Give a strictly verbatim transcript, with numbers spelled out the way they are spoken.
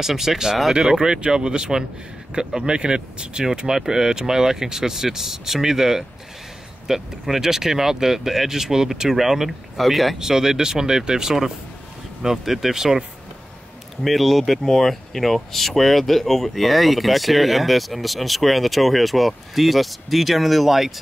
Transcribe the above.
S M six. They did Ah, cool. a great job with this one, of making it, you know, to my uh, to my likings, because it's to me the that when it just came out, the the edges were a little bit too rounded. For me. Okay. So they this one they've they've sort of, you know, they, they've sort of made a little bit more, you know, square the over on, on the Yeah, you can see, back here, and yeah. this and this and square on the toe here as well. Do you, do you generally like